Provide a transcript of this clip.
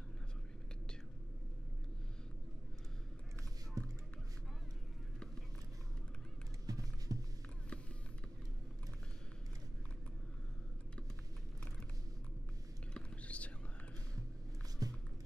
I thought we make it two. Okay, just stay alive.